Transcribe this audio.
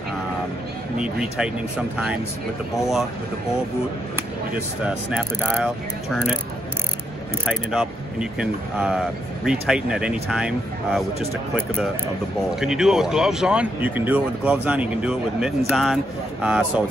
Need retightening sometimes with the BOA boot. You just snap the dial, turn it, and tighten it up, and you can retighten at any time with just a click of the bolt. Can you do it with gloves on? You can do it with gloves on. You can do it with mittens on. So